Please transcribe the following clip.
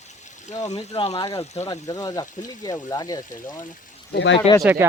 જો મિત્રો, આમ આગળ થોડાક દરવાજા ખુલી ગયા એવું લાગે છે, જો ને. ભાઈ કહે છે કે.